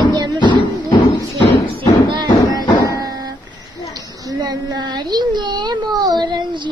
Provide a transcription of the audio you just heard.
ཉམ་ཆུང་བུ་ཚའི་སེམས་པ་ན་ན། ན་ན་རི་ཉེ་མོ་རང་བཞིན།